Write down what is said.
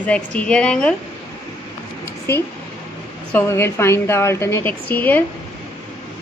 The exterior angle. See, so we will find the alternate exterior.